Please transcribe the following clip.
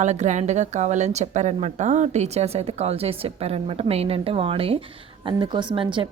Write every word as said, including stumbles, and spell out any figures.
చాలా గ్రాండ్గా కావాలని చెప్పారనమాట. టీచర్స్ అయితే కాల్ చేసి చెప్పారనమాట. మెయిన్ అంటే వాడే, అందుకోసం అని చెప్పి.